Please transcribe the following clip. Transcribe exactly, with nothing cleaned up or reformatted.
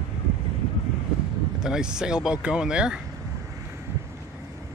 Got the nice sailboat going there.